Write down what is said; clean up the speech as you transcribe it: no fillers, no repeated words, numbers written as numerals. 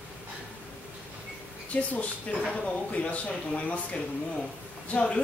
チェスを知ってる方が多くいらっしゃると思いますけれども、じゃあルー